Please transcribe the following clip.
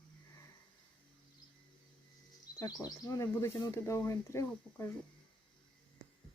Так от, ну не буду тягнути довго інтригу, покажу.